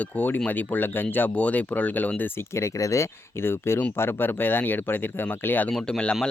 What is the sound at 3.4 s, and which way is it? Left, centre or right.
Speech, left.